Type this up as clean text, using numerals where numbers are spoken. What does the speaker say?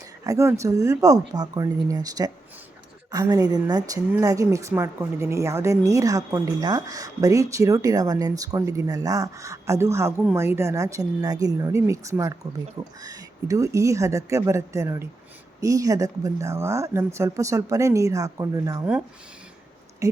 ಹಾಗೆ ಒಂದು ಸ್ವಲ್ಪ ಉಪ್ಪು ಹಾಕ್ಕೊಂಡಿದ್ದೀನಿ ಅಷ್ಟೇ. ಆಮೇಲೆ ಇದನ್ನು ಚೆನ್ನಾಗಿ ಮಿಕ್ಸ್ ಮಾಡ್ಕೊಂಡಿದ್ದೀನಿ. ಯಾವುದೇ ನೀರು ಹಾಕ್ಕೊಂಡಿಲ್ಲ, ಬರೀ ಚಿರೋಟಿ ರವೆ ನೆನೆಸ್ಕೊಂಡಿದ್ದೀನಲ್ಲ ಅದು ಹಾಗೂ ಮೈದಾನ ಚೆನ್ನಾಗಿ ಇಲ್ಲಿ ನೋಡಿ ಮಿಕ್ಸ್ ಮಾಡ್ಕೋಬೇಕು. ಇದು ಈ ಹದಕ್ಕೆ ಬರುತ್ತೆ ನೋಡಿ. ಈ ಹದಕ್ಕೆ ಬಂದಾಗ ನಮ್ಗೆ ಸ್ವಲ್ಪ ಸ್ವಲ್ಪನೇ ನೀರು ಹಾಕ್ಕೊಂಡು ನಾವು.